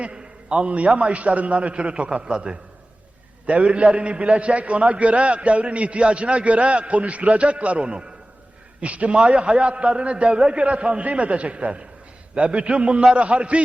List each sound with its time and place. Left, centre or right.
0.0 s a man's voice: right